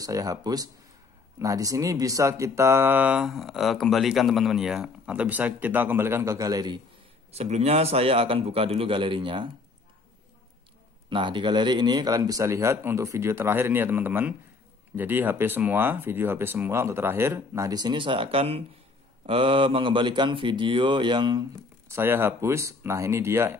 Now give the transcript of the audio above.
Saya hapus. Nah, di sini bisa kita kembalikan teman-teman ya, atau bisa kita kembalikan ke galeri. Sebelumnya saya akan buka dulu galerinya. Nah, di galeri ini kalian bisa lihat untuk video terakhir ini ya teman-teman. Jadi HP semua, video HP semua untuk terakhir. Nah, di sini saya akan mengembalikan video yang saya hapus. Nah, ini dia.